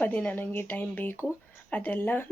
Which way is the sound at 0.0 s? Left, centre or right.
Left.